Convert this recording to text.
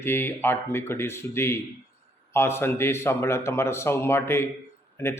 થી 8મી કડી સુધી. આ સંદેશ સાંભળવા તમારા સૌ માટે અને.